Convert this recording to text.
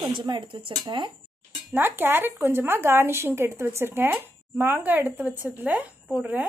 கொஞ்சமாக எடுத்து வச்சுருக்கேன். நான் கேரட் கொஞ்சமாக கார்னிஷிங்க்கு எடுத்து வச்சுருக்கேன். மாங்காய் எடுத்து வச்சதில் போடுறேன்.